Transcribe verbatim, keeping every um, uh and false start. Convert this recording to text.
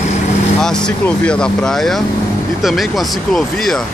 A ciclovia da praia e também com a ciclovia.